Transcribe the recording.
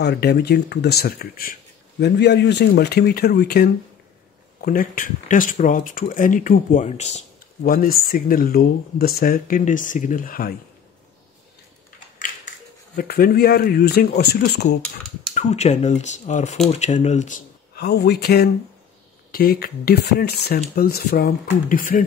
or damaging to the circuit. When we are using multimeter, we can connect test probes to any 2 points. One is signal low, the second is signal high. But when we are using oscilloscope, 2 channels or 4 channels, how we can take different samples from two different